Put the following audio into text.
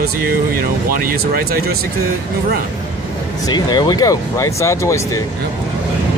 Those of you who, you know, want to use the right side joystick to move around. See, there we go. Right side joystick. Yep.